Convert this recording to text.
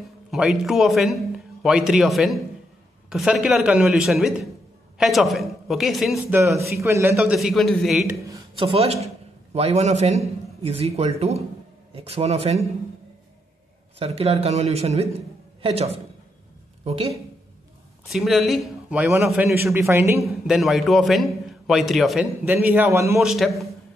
Y2 of n, y3 of n, circular convolution with h of n. Okay, since the sequence length of the sequence is 8, so first y1 of n is equal to x1 of n circular convolution with h of n. Okay, similarly y1 of n we should be finding, then y2 of n, y3 of n. Then we have one more step.